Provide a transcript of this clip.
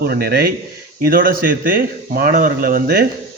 நிறை. இதோட சேர்த்து மாணவர்களை வந்து